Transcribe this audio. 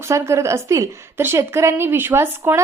नुकसान करत असतील तर शेतकऱ्यांनी विश्वास कोणा?